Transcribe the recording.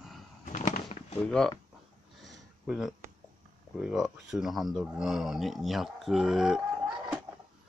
これが普通のハンドルのように200。